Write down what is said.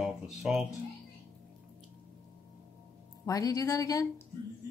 All the salt. Why do you do that again?